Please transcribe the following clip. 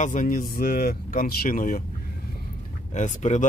Зв'язані з каншиною, з передачею.